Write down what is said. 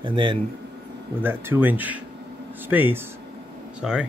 And then with that 2-inch space, sorry.